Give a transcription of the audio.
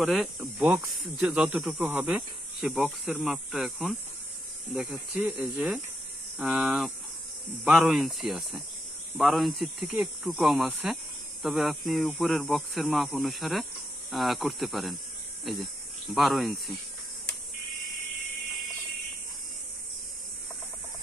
পরে বক্স যতটুকু হবে সে বক্সের মাপটা এখন দেখাচ্ছি। এই যে 12 ইঞ্চি আছে, 12 ইঞ্চির থেকে একটু কম আছে, তবে আপনি উপরের বক্সের মাপ অনুসারে করতে পারেন। এই যে 12 ইঞ্চি।